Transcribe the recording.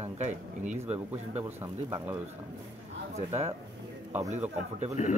Hwnkhe English bai bo question paper swnamdi, Bangla bai bo swnamdi. Jeta public rok comfortable, jeta.